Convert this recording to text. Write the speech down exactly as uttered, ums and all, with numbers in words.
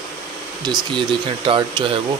जिसकी ये देखें टाट जो है वो।